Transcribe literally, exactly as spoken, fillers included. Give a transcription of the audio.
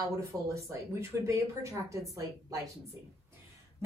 Able to fall asleep, which would be a protracted sleep latency.